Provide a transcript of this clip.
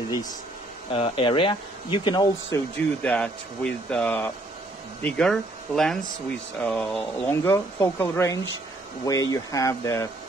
This area. You can also do that with a bigger lens with a longer focal range, where you have the